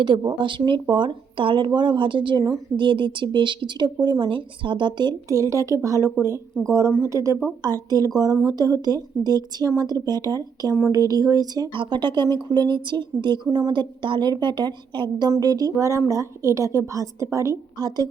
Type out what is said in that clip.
দেবো। 10 মিনিট পর তালের বড়া ভাজার জন্য দিয়ে দিচ্ছি বেশ কিছুটা পরিমাণে সাদা তেল। তেলটাকে ভালো করে গরম হতে দেব। আর তেল গরম হতে হতে দেখছি আমাদের ব্যাটার কেমন রেডি হয়েছে। ঢাকাটাকে আমি খুলে নিচ্ছি। দেখুন আমাদের তালের ব্যাটার একদম রেডি। এবার আমরা এটাকে ভাজতে পারি। হাতে।